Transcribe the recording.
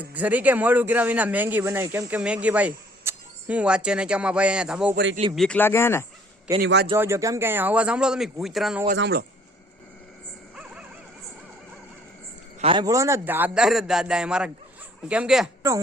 જરી કે મોડું કર્યા વિના મેગી બનાવી. કેમ કે મેગી ભાઈ હું વાત છે ને કે આમાં ભાઈ અહીંયા ધાબા ઉપર એટલી બીક લાગે હે ને કે એની વાત જોવા જો. કેમ કે અહીંયા અવાજ સાંભળો તમે, કૂતરાનો અવાજ સાંભળો. હા, બોલો ને દાદા રે દાદા, એ મારા કેમ કે.